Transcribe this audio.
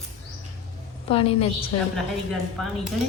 પાણીને જ છે. આપણે હરિગાન પાણી ચડે.